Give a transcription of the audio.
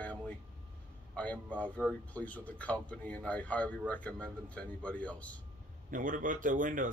Family. I am very pleased with the company, and I highly recommend them to anybody else. Now, what about the windows?